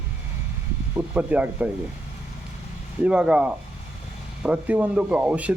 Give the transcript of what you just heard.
ಉತ್ಪತ್ತಿ ಆಗ್ತಾಯಿವೆ. ಇವಾಗ ಪ್ರತಿಯೊಂದಕ್ಕೂ ಔಷಧಿ.